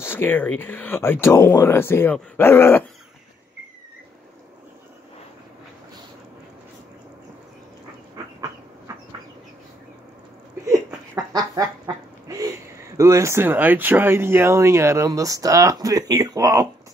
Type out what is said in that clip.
Scary. I don't want to see him. Listen, I tried yelling at him to stop and he won't.